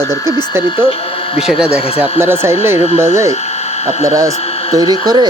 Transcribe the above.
আপনাদেরকে বিস্তারিত বিষয়টা দেখাইছি। আপনারা চাইলে এরকমভাবে আপনারা তৈরি করে।